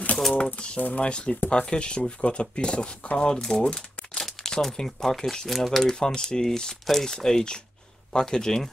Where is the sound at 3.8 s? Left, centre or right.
Left.